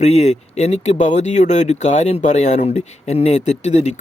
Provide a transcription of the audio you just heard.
പ്രിയേ, എനിക്ക് ഭവതിയോടൊരു കാര്യം പറയാനുണ്ട്. എന്നെ തെറ്റിദ്ധരിക്കരുത്.